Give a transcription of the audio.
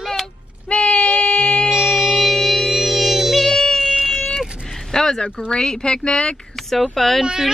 Me. That was a great picnic. So fun. Food.